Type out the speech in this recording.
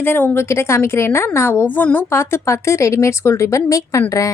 இதை உங்ககிட்ட காமிக்கிறேன்னா, நான் ஒவ்வொன்றும் பார்த்து பார்த்து readymade school ribbon make பண்ணுறேன்.